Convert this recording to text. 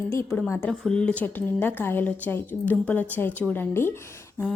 ఇప్పుడు మాత్రం ఫుల్ చెట్టు నిండా కాయలు వచ్చాయి, దుంపలు వచ్చాయి చూడండి.